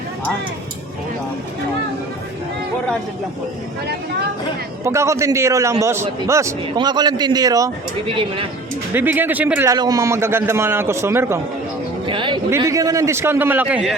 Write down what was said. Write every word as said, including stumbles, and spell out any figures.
Ha? four hundred lang po. Pag ako tindero lang, boss. Boss, kung ako lang tindero, Bibigay mo na. Bibigyan ko siyempre lalo kung mga magaganda mga customer ko. Bibigyan ko ng discount na malaki.